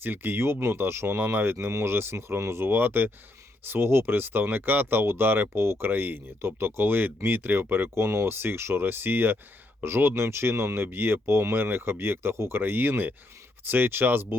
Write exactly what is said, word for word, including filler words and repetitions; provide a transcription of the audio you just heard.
Настільки йобнута, що вона навіть не може синхронізувати свого представника та удари по Україні. Тобто, коли Дмитрієв переконував всіх, що Росія жодним чином не б'є по мирних об'єктах України, в цей час були.